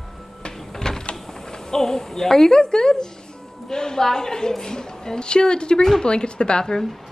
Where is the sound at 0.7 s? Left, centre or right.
Centre.